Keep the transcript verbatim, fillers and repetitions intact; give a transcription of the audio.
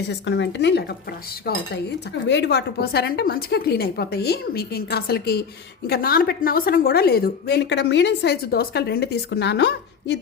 వేసేసుకున్న వెంటనే ఇలాగ ఫ్రెష్గా అవుతాయి. చక్కగా వేడి వాటర్ పోసారంటే మంచిగా క్లీన్ అయిపోతాయి. మీకు ఇంకా అసలుకి ఇంకా నానబెట్టిన అవసరం కూడా లేదు. నేను ఇక్కడ మీడియం సైజు దోసకాయలు రెండు తీసుకున్నాను. ఈ.